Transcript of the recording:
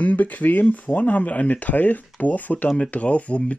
Unbequem. Vorne haben wir ein Metallbohrfutter mit drauf, womit